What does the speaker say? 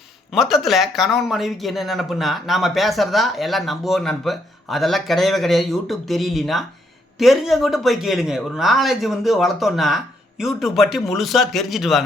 மொத்தத்தில் கணவன் மனைவிக்கு என்ன நினப்புன்னா, நாம் பேசுகிறதா எல்லாம் நம்புவோம் நினப்பு. அதெல்லாம் கிடையவே கிடையாது. யூடியூப் தெரியலனா தெரிஞ்சவங்கிட்ட போய் கேளுங்க. ஒரு நாலேஜ் வந்து வளர்த்தோன்னா யூடியூப் பற்றி முழுசாக தெரிஞ்சுட்டு வாங்க.